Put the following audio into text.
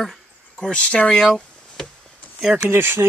Of course, stereo, air conditioning.